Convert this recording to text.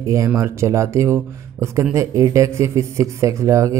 AMR चलाते हो उसके अंदर 8x या फिर 6x लगा के।